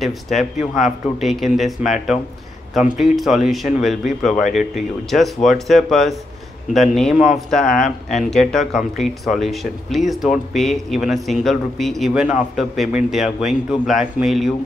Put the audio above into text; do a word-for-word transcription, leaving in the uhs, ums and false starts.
Step you have to take in this matter. Complete solution will be provided to you. Just WhatsApp us the name of the app and get a complete solution. Please don't pay even a single rupee. Even after payment, they are going to blackmail you.